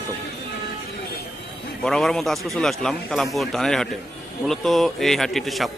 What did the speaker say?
বরাবর মতো আজকে চলে আসলাম কালামপুর ধানের হাটে। মূলত এই হাটটি একটি।